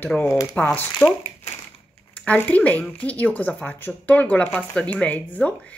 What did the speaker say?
Pasto. Altrimenti io cosa faccio? Tolgo la pasta di mezzo.